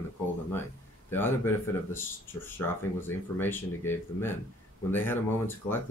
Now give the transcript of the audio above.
The cold at night. The other benefit of the strafing was the information it gave the men. When they had a moment to collect